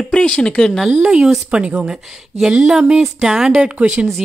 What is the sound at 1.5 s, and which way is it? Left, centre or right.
Speech, right.